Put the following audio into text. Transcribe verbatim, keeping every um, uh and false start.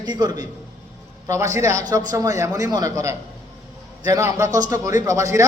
কি করবি? প্রবাসীরা সবসময় এমনই মনে করে যেন আমরা কষ্ট করি, প্রবাসীরা।